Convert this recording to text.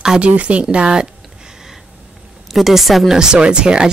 I do think that with this Seven of Swords here, I